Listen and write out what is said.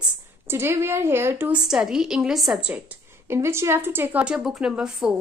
Today we are here to study English subject, in which you have to take out your book number 4.